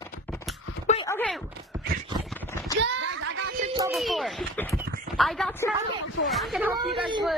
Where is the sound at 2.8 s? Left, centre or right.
Right.